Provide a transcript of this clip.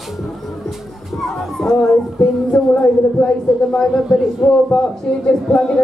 Oh, there's bins all over the place at the moment, but it's Royal Berkshire just plugging.